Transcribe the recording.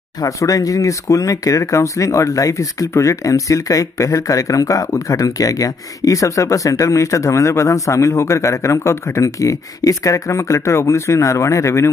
Jharsuguda engineering school में career counselling और life skill project MCL का एक पहल कार्यक्रम का उद्घाटन किया गया। इस अवसर पर सेंट्रल मिनिस्टर धर्मेंद्र प्रधान शामिल होकर कार्यक्रम का उद्घाटन किए। इस कार्यक्रम में कलेक्टर अवनीश नारवाणे, रेवेन्यू।